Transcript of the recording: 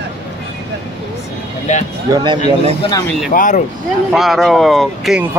Your name, your name? Faro. Faro, King.